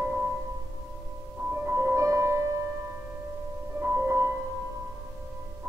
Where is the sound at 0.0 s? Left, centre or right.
Right.